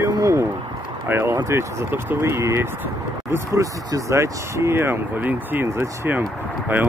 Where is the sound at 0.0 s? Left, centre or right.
Right.